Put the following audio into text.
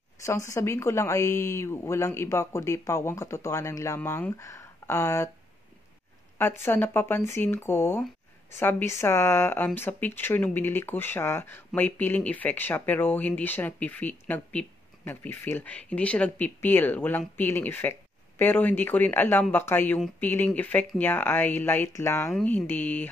So, ang sasabihin ko lang ay walang iba kundi pawang katotohanan lamang. At sa napapansin ko, sabi sa picture nung binili ko siya, may peeling effect siya, pero hindi siya nagpi-peel. Hindi siya nagpi-peel, walang peeling effect. Pero hindi ko rin alam, baka yung peeling effect niya ay light lang, hindi.